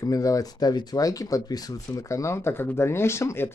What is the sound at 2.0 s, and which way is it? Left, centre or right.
Speech, left.